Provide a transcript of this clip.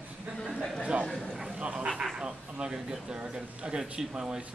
So, uh-oh, oh, I'm not going to get there. I gotta cheat my way through.